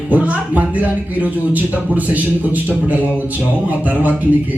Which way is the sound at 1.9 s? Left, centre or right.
Right.